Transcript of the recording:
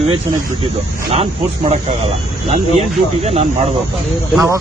ವಿವೇಚನೆಗೆ ಬಿಟ್ಟಿದ್ದು. ನಾನ್ ಫೋರ್ಸ್ ಮಾಡಕ್ಕಾಗಲ್ಲ. ನಂದು ಏನ್ ಡ್ಯೂಟಿ ಇದೆ, ನಾನು ಮಾಡ್ಬೇಕು.